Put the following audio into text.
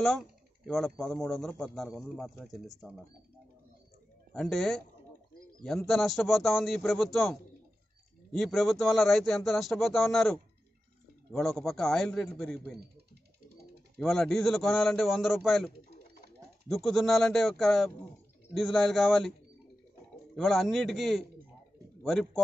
ఇవాళ 1300 1400 మాత్రమే చెల్లిస్తూ ఉన్నారు. అంటే ఎంత నష్టపోతా ఉంది ఈ ప్రభుత్వం? ఈ ప్రభుత్వం వల్ల రైతు ఎంత నష్టపోతా ఉన్నారు? ఇవాళ ఒక పక్క ఆయిల్ రేట్లు పెరిగిపోయినాయి. ఇవాళ డీజిల్ కొనాలంటే 100 రూపాయలు, దుక్కు దున్నాలంటే ఒక డీజిల్ ఆయిల్ కావాలి. ఇవాళ అన్నిటికీ వరి.